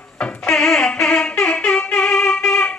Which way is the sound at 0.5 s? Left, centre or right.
Centre.